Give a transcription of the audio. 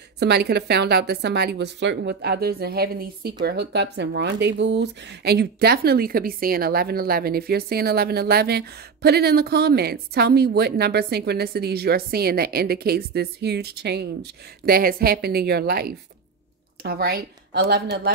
Somebody could have found out that somebody was flirting with others and having these secret hookups and rendezvous. And you definitely could be seeing 1111. If you're seeing 1111, put it in the comments. Tell me what number synchronicities you're seeing that indicates this huge change that has happened in your life. All right. 1111.